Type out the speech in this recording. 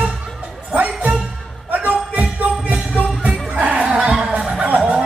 ไฟจุ๊บดุกดิกดุกดิกดุกดิก โอ้โห